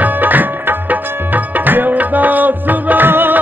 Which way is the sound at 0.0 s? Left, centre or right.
Right.